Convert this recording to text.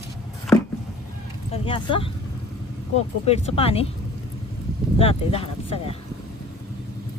तर हे असं कोकोपीटचं पाणी जाते झाडात सगळ्या.